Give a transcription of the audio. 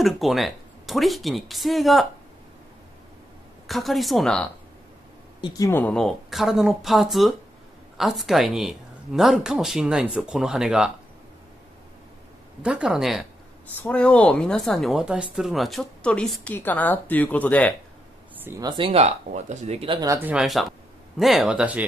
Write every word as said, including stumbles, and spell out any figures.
こうね、取引に規制がかかりそうな生き物の体のパーツ扱いになるかもしんないんですよ、この羽が。だからね、それを皆さんにお渡しするのはちょっとリスキーかなっていうことで、すいませんが、お渡しできなくなってしまいました。ねえ、私。